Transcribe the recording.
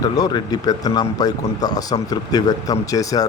రెడ్డి పెత్తనంపై కొంత అసంతృప్తి వ్యక్తం చేశారు.